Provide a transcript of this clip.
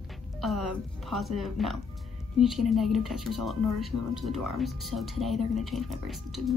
a positive, no. You need to get a negative test result in order to move into the dorms. So today they're gonna change my bracelet to